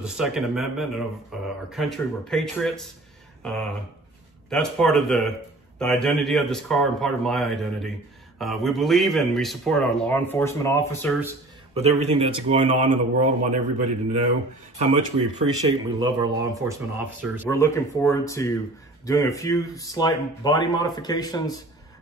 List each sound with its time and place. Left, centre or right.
0.0 s a man's voice: centre
4.5 s a man's voice: centre
11.7 s a man's voice: centre
17.5 s speech: centre